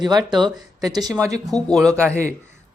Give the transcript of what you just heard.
वाटतं त्याच्याशी माझी खूप ओळख आहे.